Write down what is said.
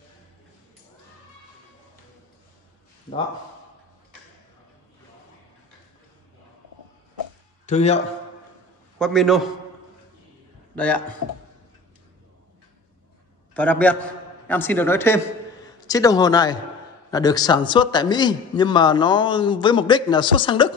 Đó. Thương hiệu Webmino. Đây ạ. Và đặc biệt em xin được nói thêm, chiếc đồng hồ này là được sản xuất tại Mỹ nhưng mà nó với mục đích là xuất sang Đức.